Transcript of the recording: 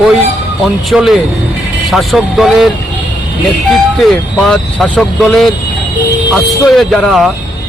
ওই অঞ্চলে শাসক দলের নেতৃত্বে বা শাসক দলের আশ্রয়ে যারা